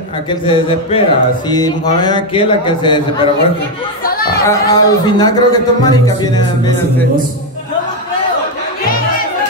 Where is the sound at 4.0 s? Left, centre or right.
Left.